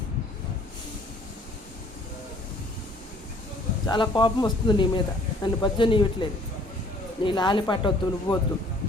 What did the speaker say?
చాలా కోపం వస్తుంది నీ మీద, నన్ను బజ్జనీయట్లేదు. నీ లాలిపాట వద్దు, నువ్వు వద్దు.